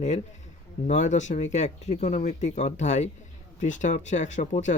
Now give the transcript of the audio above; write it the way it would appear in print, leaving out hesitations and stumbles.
9.1 ত্রিকোণমিতিক অধ্যায়, পৃষ্ঠা হচ্ছে 185।